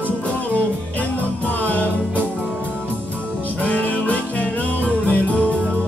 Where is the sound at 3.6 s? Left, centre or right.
Left.